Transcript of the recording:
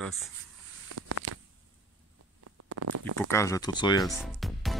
I pokażę to, co jest.